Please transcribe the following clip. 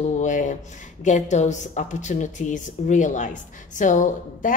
get those opportunities realized. So